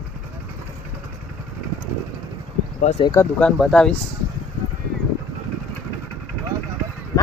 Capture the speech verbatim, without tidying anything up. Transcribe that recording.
બસ એક જ દુકાન બતાવીશ.